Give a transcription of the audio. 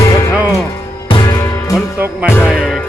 รถเฮาฝนตกใหม่ๆ